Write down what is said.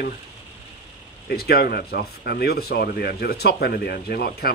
Its gonads off, and the other side of the engine, the top end of the engine, like cam